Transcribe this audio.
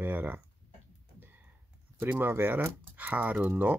Primavera, Haru no.